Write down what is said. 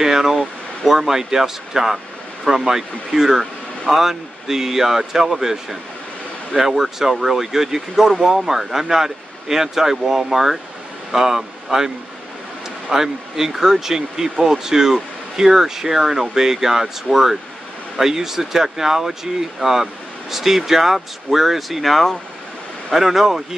Channel or my desktop from my computer on the television. That works out really good. You can go to Walmart. I'm not anti-Walmart. I'm encouraging people to hear, share, and obey God's word. I use the technology. Steve Jobs, where is he now? I don't know. He